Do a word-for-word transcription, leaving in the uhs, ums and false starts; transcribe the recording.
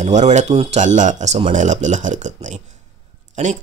शनिवारवाड्यातून चालला असं म्हणायला आपल्याला हरकत नाही. अनेक.